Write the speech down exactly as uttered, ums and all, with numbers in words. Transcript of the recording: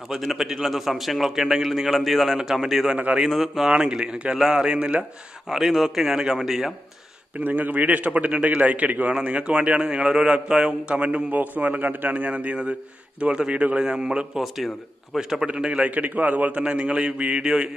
അപ്പോൾ ഇതിനെ പറ്റിയിട്ടുള്ള എന്തെങ്കിലും സംശയങ്ങളൊക്കെ ഉണ്ടെങ്കിൽ നിങ്ങൾ എന്ത് ചെയ്താലും എന്നെ കമൻറ്റ് ചെയ്തോ. എനിക്ക് അറിയുന്നതാണെങ്കിൽ, എനിക്കെല്ലാം അറിയുന്നില്ല, അറിയുന്നതൊക്കെ ഞാൻ കമൻറ്റ് ചെയ്യാം. പിന്നെ നിങ്ങൾക്ക് വീഡിയോ ഇഷ്ടപ്പെട്ടിട്ടുണ്ടെങ്കിൽ ലൈക്ക് അടിക്കുക. കാരണം നിങ്ങൾക്ക് വേണ്ടിയാണ്, നിങ്ങളോരോ അഭിപ്രായവും കമൻറ്റും ബോക്സും എല്ലാം കണ്ടിട്ടാണ് ഞാൻ എന്ത് ചെയ്യുന്നത്, ഇതുപോലത്തെ വീഡിയോകൾ നമ്മൾ പോസ്റ്റ് ചെയ്യുന്നത്. അപ്പോൾ ഇഷ്ടപ്പെട്ടിട്ടുണ്ടെങ്കിൽ ലൈക്ക് അടിക്കുക. അതുപോലെ തന്നെ നിങ്ങൾ ഈ വീഡിയോ